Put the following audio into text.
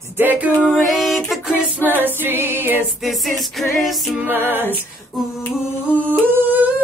To decorate the Christmas tree. Yes, this is Christmas. Ooh.